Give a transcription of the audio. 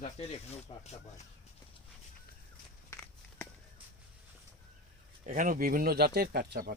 জাতের এখানেও কাঠচাপা আছে, এখানেও বিভিন্ন জাতের কাঠচাপা।